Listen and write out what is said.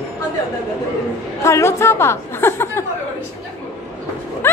안돼, 안돼, 안돼, 안돼. 발로 차봐. 심장마비 걸려, 심장마비.